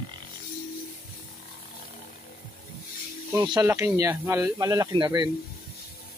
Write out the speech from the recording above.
Kung sa laki niya, malalaki na rin.